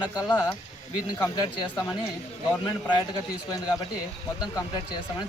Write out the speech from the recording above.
కల్లా వీటిని కంప్లీట్ చేస్తామని గవర్నమెంట్ ప్రైవేట్గా తీసుకుంది కాబట్టి మొత్తం కంప్లీట్ చేస్తామని.